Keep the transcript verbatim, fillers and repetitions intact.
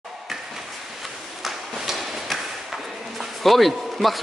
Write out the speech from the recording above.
Robin, machst